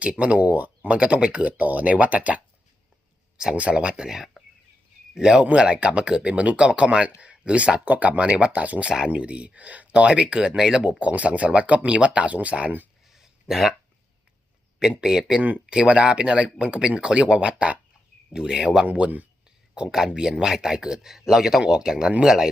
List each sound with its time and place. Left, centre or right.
0.0 s speech: right
3.5 s speech: right
11.0 s speech: right
13.1 s a sound: centre
14.8 s speech: centre
18.9 s speech: right
19.7 s speech: centre